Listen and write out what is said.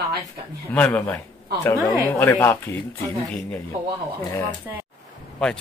Live 緊嘅。唔係唔係唔係，就咁我哋拍片剪片嘅要。好啊好啊。 Yeah。喂。